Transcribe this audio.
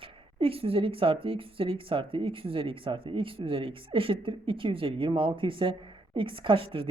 X üzeri x artı x üzeri x artı x üzeri x artı x üzeri x eşittir 2 üzeri 26 ise x kaçtır?